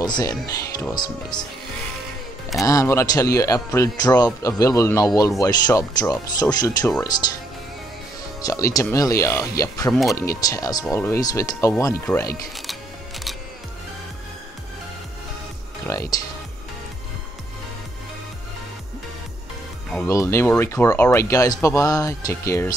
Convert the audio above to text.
Was in. It was amazing. And when I tell you, April drop available now worldwide shop drop Social Tourist. Charli D'Amelio, yeah, promoting it as always with Awani Greg. Great. I will never recover. Alright guys, bye bye. Take care.